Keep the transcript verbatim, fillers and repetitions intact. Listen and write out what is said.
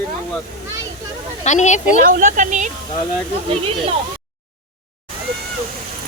आणि हे फुल? लावलं का नीट?